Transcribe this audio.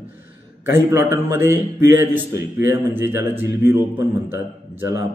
काही प्लॉटांमध्ये पिळ्या दिसतोय. पिळ्या म्हणजे ज्याला जिलबी रोग पण म्हणतात, ज्याला.